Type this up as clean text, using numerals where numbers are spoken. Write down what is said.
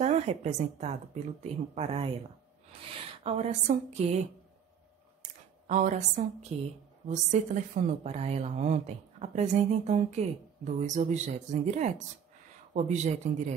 Representado pelo termo para ela. A oração que você telefonou para ela ontem apresenta então o quê? Dois objetos indiretos. O objeto indireto